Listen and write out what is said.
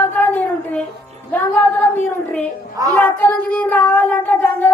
అవతల నేనుంటుంది, గంగావతల మీరుంటారు. ఇక అక్కడ నుంచి నేను రావాలంటే గంగ.